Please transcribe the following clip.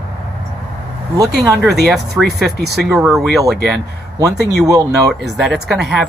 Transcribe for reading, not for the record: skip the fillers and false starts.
Looking under the F-350 single rear wheel again, one thing you will note is that it's going to have